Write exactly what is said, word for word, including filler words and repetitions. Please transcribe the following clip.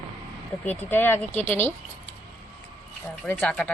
তো পেটিটাই আগে কেটে নিই, তারপরে চাকাটা।